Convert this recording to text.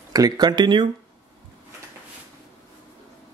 Click continue.